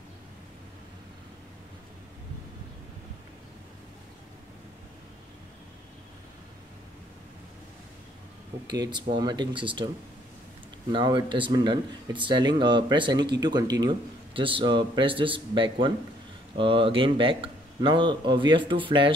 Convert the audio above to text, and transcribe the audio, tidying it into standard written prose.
Okay, it's formatting system. Now it has been done. It's telling press any key to continue. Just press this back one, again back. Now we have to flash.